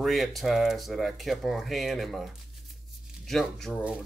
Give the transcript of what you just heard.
Bread ties that I kept on hand in my junk drawer over.